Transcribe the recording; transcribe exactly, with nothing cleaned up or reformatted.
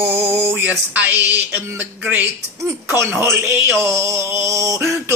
Yes, I am the great Cornholio.